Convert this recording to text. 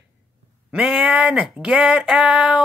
Man, get out!